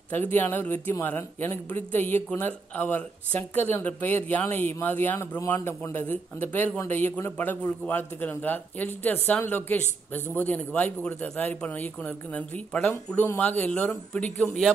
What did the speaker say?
தகுதியானவர் வெற்றிமாறன். எனக்கு பிடித்த இயக்குனர் அவர். சங்கர் என்ற பெயர் யானை மாதிரியான பிரம்மாண்டம் கொண்டது. அந்த பெயர் கொண்ட இயக்குனர் படக்குழுக்கு வாழ்த்துக்கள் என்றார். எடிட்டர் சான் லோகேஷ் பேசும்போது எனக்கு வாய்ப்பு கொடுத்த தயாரிப்பாளர் இயக்குனருக்கு நன்றி. படம் குடும்பமாக எல்லோரும் பிடிக்கும்.